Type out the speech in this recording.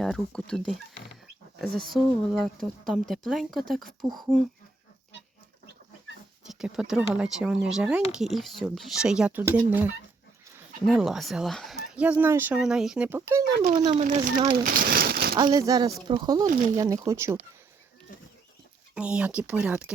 Я руку туди засовувала, то там тепленько так в пуху. Тільки потрогала, чи вони живенькі, і все. Більше я туди не лазила. Я знаю, що вона їх не покине, бо вона мене знає. Але зараз прохолодно, я не хочу ніякі порядки.